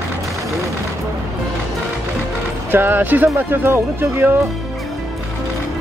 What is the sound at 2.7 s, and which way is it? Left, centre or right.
Speech, right.